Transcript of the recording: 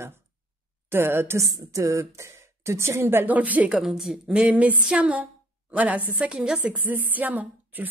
Te tirer une balle dans le pied, comme on dit. Mais sciemment. Voilà, c'est ça qui me vient, c'est que c'est sciemment. Tu le